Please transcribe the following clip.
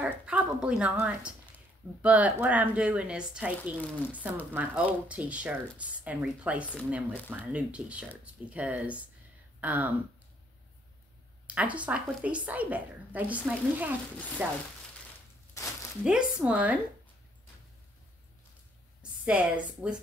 Probably not. But what I'm doing is taking some of my old t-shirts and replacing them with my new t-shirts because I just like what these say better. They just make me happy. So this one says, with